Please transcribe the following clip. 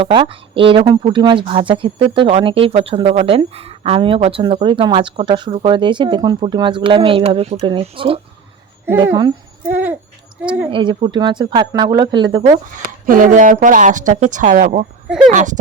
এইরকম পুঁটি মাছ ভাজা খেতে তো অনেকেই পছন্দ করেন, আমিও পছন্দ করি। তো মাছ কোটা শুরু করে দিয়েছি। দেখুন পুঁটি মাছগুলো আমি এইভাবে কুটে নিচ্ছি। দেখুন এই যে পুঁটি মাছের ফাঁকনাগুলো ফেলে দেবো। ফেলে দেওয়ার পর আঁশটাকে ছাড়াবো। আঁশটা।